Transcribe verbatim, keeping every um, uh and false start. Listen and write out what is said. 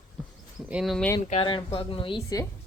એનું મેઇન કારણ પગનું ઈ છે.